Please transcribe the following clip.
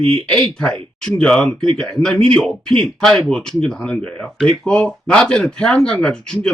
A 타입 충전, 그러니까 옛날 미니 5핀 타입으로 충전하는 거예요. 돼 있고, 낮에는 태양광 가지고 충전.